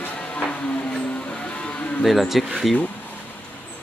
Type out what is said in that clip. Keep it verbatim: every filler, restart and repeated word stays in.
Đây là chiếc tíu.